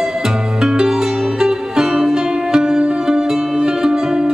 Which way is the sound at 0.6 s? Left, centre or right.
Centre.